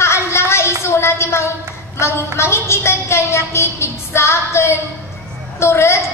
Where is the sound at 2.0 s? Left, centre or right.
Left.